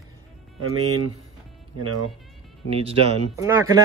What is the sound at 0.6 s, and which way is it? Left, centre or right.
Speech, right.